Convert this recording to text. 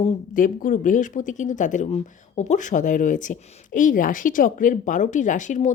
দেবগুরু বৃহস্পতি কিন্তু তাদের ওপর সদয় রয়েছে। এই রাশিচক্রের 12টি রাশির মধ্যে।